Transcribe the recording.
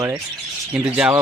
কিন্তু যাওয়া।